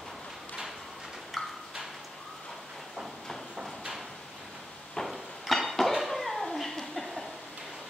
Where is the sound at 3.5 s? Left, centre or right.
Centre.